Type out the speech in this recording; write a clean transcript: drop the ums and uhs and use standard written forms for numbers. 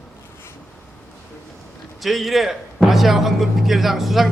제1회 아시아 황금 피켈상 수상.